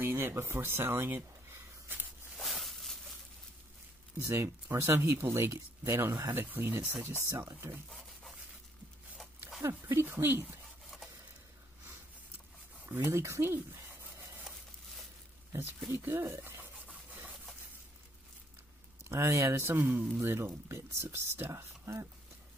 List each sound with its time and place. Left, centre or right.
0.0 s a sound: right
2.3 s a sound: centre
4.2 s speech: right
9.8 s speech: right
12.8 s speech: right
15.9 s speech: right
16.8 s rub: right
19.0 s speech: right
20.3 s speech: right